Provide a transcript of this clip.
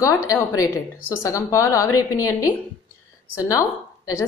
Got evaporated. So సగం పాలు ఆవిరైపోయినాయండి. So now let us